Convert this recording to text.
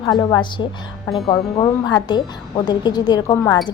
ভালোবাসে, মানে গরম গরম ভাতে ওদেরকে যদি এরকম মাছ।